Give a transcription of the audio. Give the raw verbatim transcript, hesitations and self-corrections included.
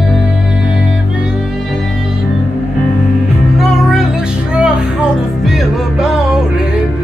Not really sure how to feel about it.